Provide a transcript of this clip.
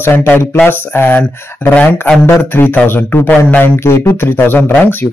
Percentile plus and rank under 3000, 2.9K to 3000 ranks. You